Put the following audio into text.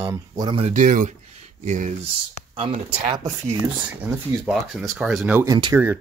What I'm going to do is I'm going to tap a fuse in the fuse box, and this car has no interior